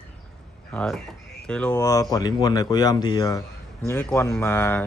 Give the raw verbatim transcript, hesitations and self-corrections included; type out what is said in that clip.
Đấy, cái lô quản lý nguồn này của em thì những cái con mà.